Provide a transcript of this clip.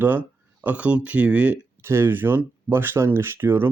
Da akıllı TV, televizyon, başlangıç diyorum.